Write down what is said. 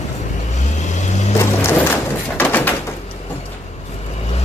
(no speech)